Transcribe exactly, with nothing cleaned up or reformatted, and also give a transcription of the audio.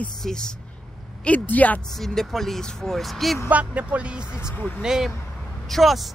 Idiots in the police force. Give back the police its good name. Trust.